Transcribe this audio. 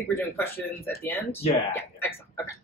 We're doing questions at the end? Yeah. Yeah, excellent. Okay.